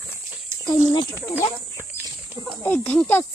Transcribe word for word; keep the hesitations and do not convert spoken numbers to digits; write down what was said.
कई मिनट करे, एक घंटा।